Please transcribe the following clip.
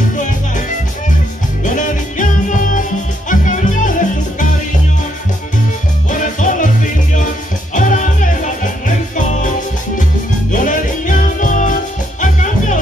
Yo le di mi amor a cambio de su cariño. Por eso los indios ahora me guardan rencor. Yo le di mi amor a cambio.